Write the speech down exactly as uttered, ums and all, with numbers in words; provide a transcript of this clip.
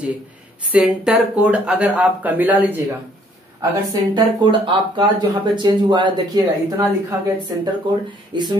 Centre code अगर आपका मिला लीजिएगा, अगर सेंटर कोड आपका जहां पे चेंज हुआ है, देखिएगा इतना लिखा गया सेंटर कोड, इसमें।